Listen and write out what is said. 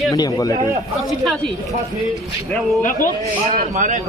Medium quality. 88. નાખો. મારે.